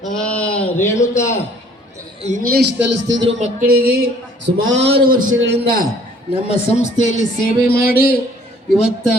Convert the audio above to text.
Renuka English ಕಲಿಸ್ತಿದ್ರು ಮಕ್ಕಳಿಗೆ. ಸುಮಾರು ವರ್ಷಗಳಿಂದ ನಮ್ಮ ಸಂಸ್ಥೆಯಲ್ಲಿ ಸೇವೆ ಮಾಡಿ ಇವತ್ತ.